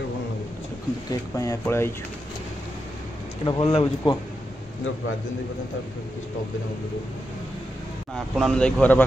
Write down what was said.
ଦେଖନ୍ତୁ, କେକ୍ ପାଇଁ ପଳେଇ ଆଇଛୁ। କେଟା ଭଲ ଲାଗୁଛି କୁହ। ଆପଣ ଯାଇ ଘର।